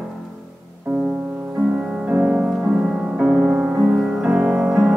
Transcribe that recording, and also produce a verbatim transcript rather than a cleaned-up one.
(no speech)